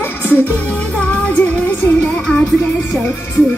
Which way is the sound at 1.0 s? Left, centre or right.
Left.